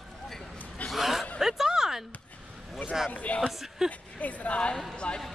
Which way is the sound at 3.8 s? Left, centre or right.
Centre.